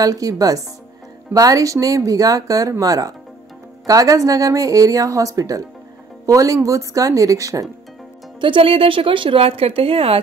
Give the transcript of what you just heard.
की बस बारिश ने भिगा कर मारा। कागजनगर में area hospital, polling booths का निरीक्षण। तो चलिए दर्शकों, शुरुआत करते हैं आज।